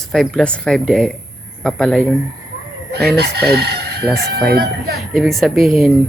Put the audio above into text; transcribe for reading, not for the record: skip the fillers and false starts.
5 plus 5 di ay papala yun. Minus 5 plus 5. Ibig sabihin,